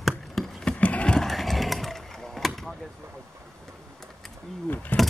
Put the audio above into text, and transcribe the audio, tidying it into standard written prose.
Can't get to.